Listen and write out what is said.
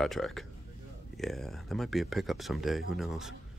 Trek. Yeah, that might be a pickup someday. Who knows?